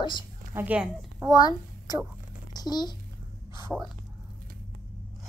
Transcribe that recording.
Again. 1, 2, 3, 4.